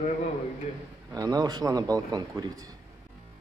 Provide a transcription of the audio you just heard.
Твоя мама где? Она ушла на балкон курить.